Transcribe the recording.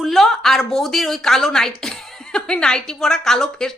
আর বৌদির ওই কালো ওই নাইটি পরা কালো ফেস।